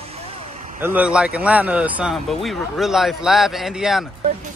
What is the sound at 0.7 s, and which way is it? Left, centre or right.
Speech, centre.